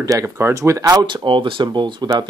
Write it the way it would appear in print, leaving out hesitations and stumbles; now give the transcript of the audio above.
Deck of cards without all the symbols, without